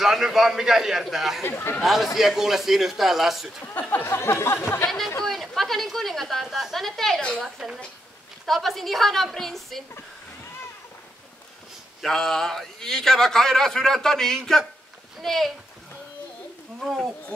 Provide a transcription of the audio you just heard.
Nyt vaan mikä hiertää. Älä sie kuule siinä yhtään lässyt. Ennen kuin pakanin kuningatarta tänne teidän luoksenne, tapasin ihanan prinssin. Ja ikävä kairaa sydäntä niinkö? Niin. No.